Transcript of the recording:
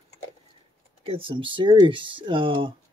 Got some serious